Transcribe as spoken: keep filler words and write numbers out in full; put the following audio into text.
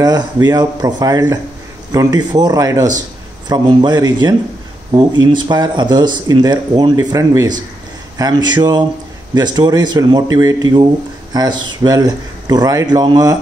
We have profiled twenty-four riders from Mumbai region who inspire others in their own different ways. I am sure their stories will motivate you as well to ride longer.